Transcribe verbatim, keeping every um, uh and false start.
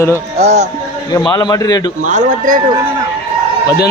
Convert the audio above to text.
ఇక మాల మట్టి రేటు. మాలు బట్టి రేటు. పద్దెనిమిది.